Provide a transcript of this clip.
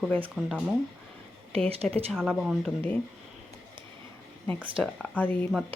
వేసుకుంటాము. టేస్ట్ అయితే చాలా బాగుంటుంది. నెక్స్ట్ అది మొత్తం.